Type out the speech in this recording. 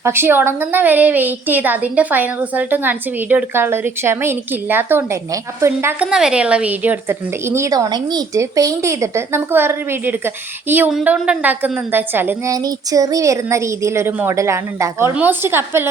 പക്ഷേ ഉണങ്ങുന്ന വരെ വെയിറ്റ് ചെയ്ത് അതിന്റെ ഫൈനൽ റിസൾട്ടും കാണിച്ച് വീഡിയോ എടുക്കാനുള്ള ഒരു ക്ഷമ എനിക്കില്ലാത്തതുകൊണ്ട് തന്നെ അപ്പോൾ ഉണ്ടാക്കുന്ന വരെയുള്ള വീഡിയോ എടുത്തിട്ടുണ്ട്. ഇനി ഇത് ഉണങ്ങിയിട്ട് പെയിൻറ്റ് ചെയ്തിട്ട് നമുക്ക് വേറൊരു വീഡിയോ എടുക്കാം. ഈ ഉണ്ട ഉണ്ടാക്കുന്ന എന്താ വെച്ചാൽ ഞാൻ ഈ ചെറി വരുന്ന രീതിയിലൊരു മോഡലാണ് ഉണ്ടാക്കുന്നത്. ഓൾമോസ്റ്റ് കപ്പെല്ലാം.